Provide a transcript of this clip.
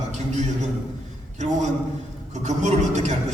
경주역은 결국은 그 건물을 어떻게 할